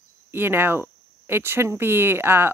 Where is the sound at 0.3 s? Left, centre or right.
Right.